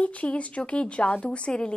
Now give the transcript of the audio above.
चीज़ जो कि जादू से